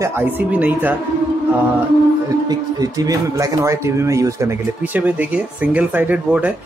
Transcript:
IC भी नहीं था टीवी में, black and white TV में यूज़ करने के लिए। पीछे भी देखिए single sided board है।